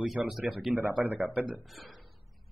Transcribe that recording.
Είχε ο άλλος 3 αυτοκίνητα να πάρει 15.